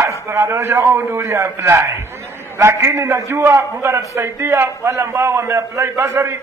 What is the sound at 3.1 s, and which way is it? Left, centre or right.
A man's voice, right.